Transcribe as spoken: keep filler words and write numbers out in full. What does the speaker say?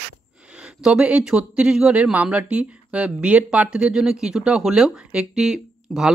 তবে এই ছত্তিশগড়ের মামলাটি বিএড প্রার্থীদের জন্য কিছুটা হলেও একটি ভালো।